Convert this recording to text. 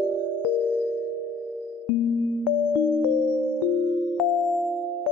(no speech)